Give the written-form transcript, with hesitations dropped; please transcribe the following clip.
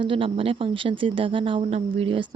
ಒಂದು ನಮ್ಮನೆ ಫಂಕ್ಷನ್ಸ್ ಇದ್ದಾಗ ನಾವು ನಮ್ಮ ವೀಡಿಯೋಸ್ನ.